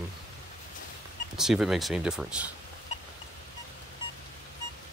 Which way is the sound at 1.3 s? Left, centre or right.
Centre.